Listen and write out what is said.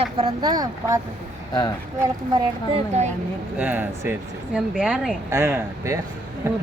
அப்புறம் தான் பார்த்தது. விளக்கு மரம் எடுத்து. சரி சரி. என் பேரன். பேர்.